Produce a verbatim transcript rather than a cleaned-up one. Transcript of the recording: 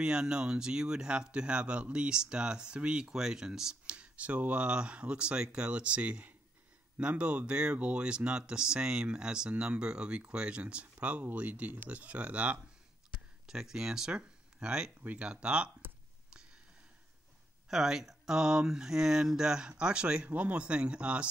Unknowns, you would have to have at least uh, three equations. So uh, looks like, uh, let's see, number of variable is not the same as the number of equations. Probably D. Let's try that. Check the answer. All right, we got that. All right, um, and uh, actually, one more thing. Uh,